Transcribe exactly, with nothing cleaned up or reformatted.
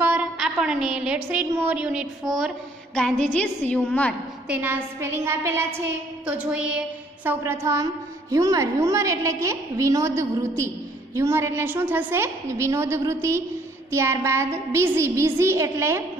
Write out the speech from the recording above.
પર આપણને Let's read more unit four Gandhiji's humour તેના સ્પેલિંગ આપેલા છે તો જોઈએ સૌપ્રથમ હ્યુમર હ્યુમર એટલે કે વિનોદ વૃત્તિ હ્યુમર એટલે શું થશે વિનોદ વૃત્તિ ત્યારબાદ બિઝી બિઝી એટલે.